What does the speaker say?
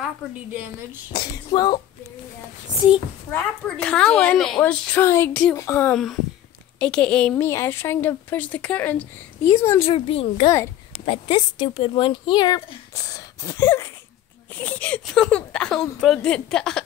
Property damage. Well, see, Property damage. Colin Was trying to, AKA me, I was trying to push the curtains. These ones were being good, but this stupid one here fell down from the top.